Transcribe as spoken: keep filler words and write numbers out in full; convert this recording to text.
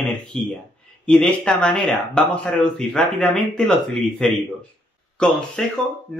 Energía. Y de esta manera vamos a reducir rápidamente los triglicéridos. Consejo.